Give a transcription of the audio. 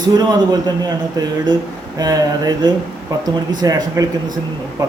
തൃശ്ശൂരും അതുപോലെ തന്നെയാണ്. തേർഡ്, അതായത് 10 മണിക്ക് ശേഷം കളിക്കുന്ന സിനിമ.